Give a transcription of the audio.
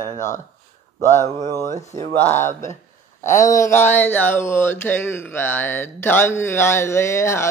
But we will see what happens. Anyway, guys, I will take talk to you guys later.